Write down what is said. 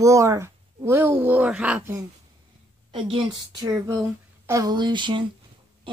War. Will war happen against Turbo Evolution?